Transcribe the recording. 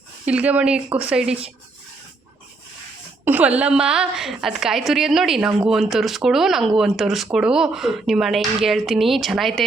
ಇಲ್ಗೆ ಮಣಿ ಇಕ್ಕು ಸೈಡಿಗೆ. ಮಲ್ಲಮ್ಮ ಅದು ಕಾಯಿ ತುರಿಯೋದು ನೋಡಿ, ನಂಗೂ ಒಂದು ತರಿಸ್ಕೊಡು, ನಂಗೂ ಒಂದು ತರಿಸ್ಕೊಡು, ನಿಮ್ಮ ಮನೆ ಹಿಂಗೆ ಹೇಳ್ತೀನಿ, ಚೆನ್ನಾಗೈತೆ.